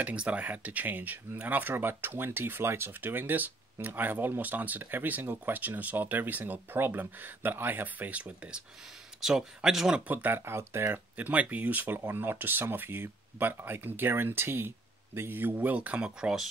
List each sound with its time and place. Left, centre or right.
0.0 s speech: centre
10.0 s speech: right
10.4 s speech: right
11.1 s speech: right